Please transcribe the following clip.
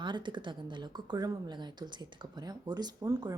காரத்துக்கு தகுந்த அளவுக்கு குழம்பு மிளகாய் தூள் சேர்த்துக்க போகிறேன். ஒரு ஸ்பூன் குழம்பு.